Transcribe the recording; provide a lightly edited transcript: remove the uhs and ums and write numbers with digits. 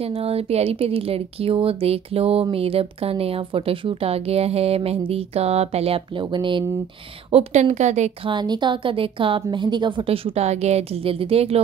Channel. प्यारी प्यारी लड़कियों देख लो, मीरब का नया फ़ोटोशूट आ गया है मेहंदी का। पहले आप लोगों ने उपटन का देखा, निकाह का देखा, अब मेहंदी का फ़ोटोशूट आ गया है। जल्दी जल्दी देख लो।